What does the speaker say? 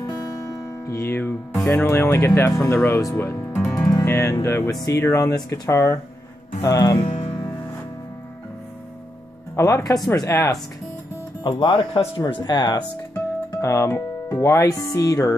You generally only get that from the rosewood. And with cedar on this guitar, a lot of customers ask why cedar.